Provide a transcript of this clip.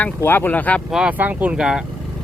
างขวาพุ่นละครับพอฟังพุ่นกะ